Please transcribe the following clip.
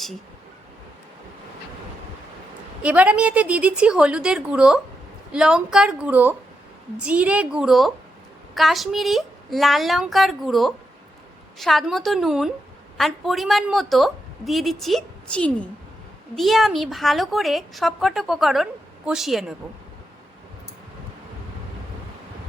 এবার আমি এতে দিয়ে দিচ্ছি হলুদের গুঁড়ো, লঙ্কার গুঁড়ো, জিরে গুঁড়ো, কাশ্মীরি লাল লঙ্কার গুঁড়ো, স্বাদ মতো নুন আর পরিমাণ মতো দিয়ে দিচ্ছি চিনি। দিয়ে আমি ভালো করে সবকটা উপকরণ কষিয়ে নেব।